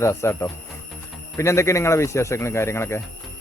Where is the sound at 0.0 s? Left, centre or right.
Left.